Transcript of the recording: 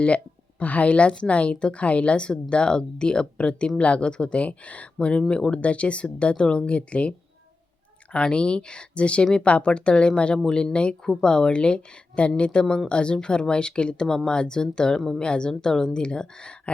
पाहायलाच नाही तर खायलासुद्धा अगदी अप्रतिम लागत होते. म्हणून मी उडदाचेसुद्धा तळून घेतले. आणि जसे मी पापड तळले माझ्या मुलींनाही खूप आवडले. त्यांनी तर मग अजून फरमाईश केली, तर मम्मा अजून तळ, मग मी अजून तळून दिलं.